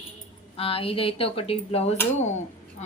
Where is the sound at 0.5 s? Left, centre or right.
Left.